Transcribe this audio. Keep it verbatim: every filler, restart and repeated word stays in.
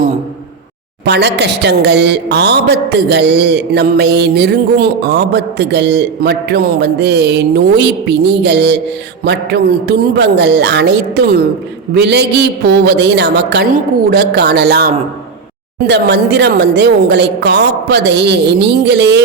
பண கஷ்டங்கள், ஆபத்துகள், நம்மை நெருங்கும் ஆபத்துகள் மற்றும் வந்து நோய் பிணிகள் மற்றும் துன்பங்கள் அனைத்தும் விலகி போவதை நாம் கண்கூட காணலாம். இந்த மந்திரம் வந்து உங்களை காப்பதை நீங்களே.